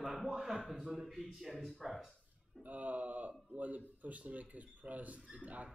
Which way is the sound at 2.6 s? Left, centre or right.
Right.